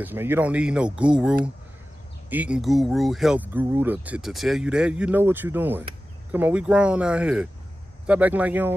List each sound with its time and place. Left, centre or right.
0.0 s speech: centre